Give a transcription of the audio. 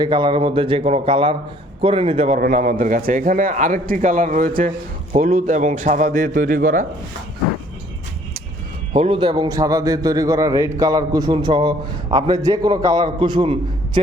কালারের মধ্যে যে কোনো কালার করে নিতে পারবেন আমাদের কাছে। এখানে আরেকটি কালার রয়েছে হলুদ এবং সাদা দিয়ে তৈরি করা, হলুদ এবং সাদা দিয়ে তৈরি করা red colour cushion সহ আপনি যে কোনো কালার কুশন।